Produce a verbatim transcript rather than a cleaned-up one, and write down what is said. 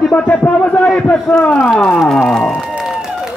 Bater palmas aí, pessoal!